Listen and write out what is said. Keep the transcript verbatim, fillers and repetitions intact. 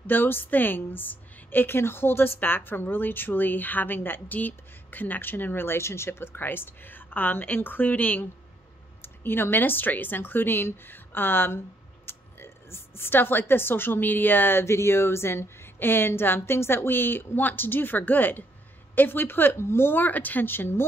Those things, it can hold us back from really, truly having that deep connection and relationship with Christ, um, including, you know, ministries, including, um, stuff like this, social media videos and, and, um, things that we want to do for good. If we put more attention, more